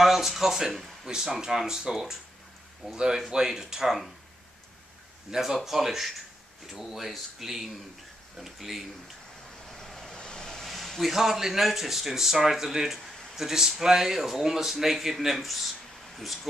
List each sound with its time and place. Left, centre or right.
0.0 s speech: centre
5.3 s speech: centre
9.7 s vehicle: centre
10.1 s vehicle: centre
10.7 s speech: centre